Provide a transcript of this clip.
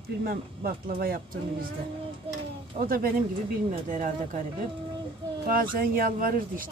Bilmem baklava yaptığını bizde. O da benim gibi bilmiyordu herhalde garibim. Bazen yalvarırdı işte.